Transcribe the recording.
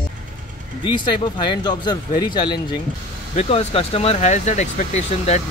These type of high-end jobs are very challenging because customer has that expectation that